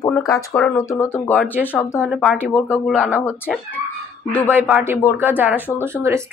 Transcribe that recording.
কাজ করা নতুন নতুন গর্জিয়াস সব ধরনের পার্টি বোরকাগুলো আনা হচ্ছে। দুবাই পার্টি বোরকা, যারা সুন্দর সুন্দর।